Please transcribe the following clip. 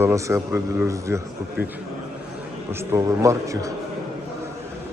Зараз я определюсь, где купить поштові марки.